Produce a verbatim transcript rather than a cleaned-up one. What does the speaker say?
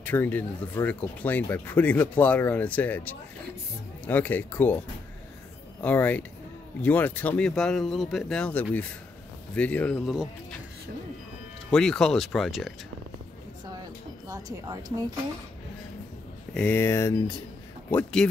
Turned into the vertical plane by putting the plotter on its edge. Yes. Okay, cool. All right. You want to tell me about it a little bit now that we've videoed a little? Sure. What do you call this project? It's our latte art maker. And what gave